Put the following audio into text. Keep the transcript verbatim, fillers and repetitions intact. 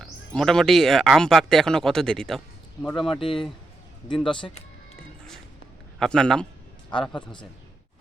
মোটামুটি আহ, আম পাকতে এখনও কত দেরি তাও? মোটামুটি দিন দশেক। আপনার নাম? আরাফাত হোসেন।